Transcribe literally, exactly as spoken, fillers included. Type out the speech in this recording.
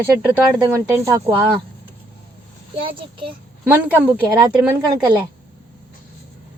ಶೆಟ್ರು ತೋಟದಂಗ ಒಂದು ಟೆಂಟ್ ಹಾಕುವ. ಯಾಜಕ್ಕೆ? ಮನ್ಕಂಬುಕೆ ರಾತ್ರಿ ಮನ್ಕಣಕಲ್ಲೇ.